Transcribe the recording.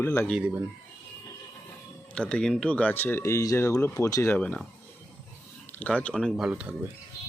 লাগিয়ে দেবেন, তাতে কিন্তু গাছের এই জায়গাগুলো পচে যাবে না, গাছ অনেক ভালো থাকবে।